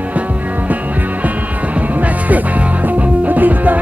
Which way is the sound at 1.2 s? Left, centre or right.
Right.